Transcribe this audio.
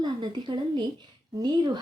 ನದಿಗಳಲ್ಲಿ ನೀರು.